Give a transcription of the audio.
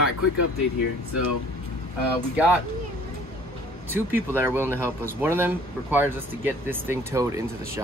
All right, quick update here. So we got two people that are willing to help us. One of them requires us to get this thing towed into the shop.